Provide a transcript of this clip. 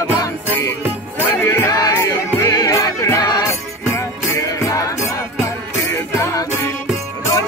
Собираем мы отряд ветеранов партизаны.